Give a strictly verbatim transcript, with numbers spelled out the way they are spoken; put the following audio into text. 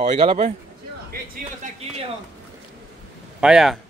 Óigala pues. Qué chivo está aquí, viejo. Vaya.